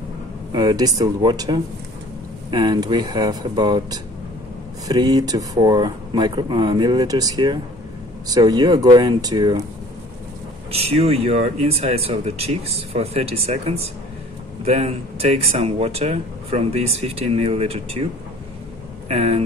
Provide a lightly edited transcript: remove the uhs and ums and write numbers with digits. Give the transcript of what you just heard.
Distilled water, and we have about 3 to 4 milliliters here. So you are going to chew your insides of the cheeks for 30 seconds, then take some water from this 15 milliliter tube and